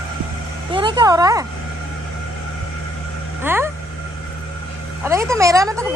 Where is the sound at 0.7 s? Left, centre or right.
Centre.